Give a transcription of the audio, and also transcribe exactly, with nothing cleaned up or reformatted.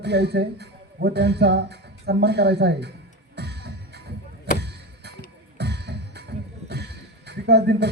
यायचे व त्यांचा सन्मान करायचा आहे. विकास दिनकर.